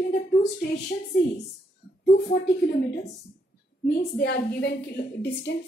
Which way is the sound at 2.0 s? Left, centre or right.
Left.